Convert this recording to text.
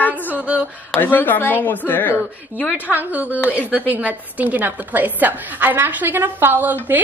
Tanghulu I think I'm almost there. Your Tanghulu is the thing that's stinking up the place. So I'm actually gonna follow this.